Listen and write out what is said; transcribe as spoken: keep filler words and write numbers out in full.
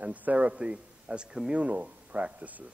and therapy as communal practices.